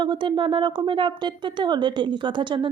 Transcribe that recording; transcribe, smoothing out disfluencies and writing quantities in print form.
জগতের নানা রকমের আপডেট পেতে হলে টেলিকথা চ্যানেল।